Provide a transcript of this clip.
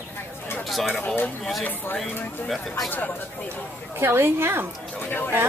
Design a home using green methods. Kelly Hamm. Kelly Hamm.